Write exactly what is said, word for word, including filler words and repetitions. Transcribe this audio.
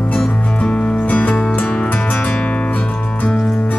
(no speech)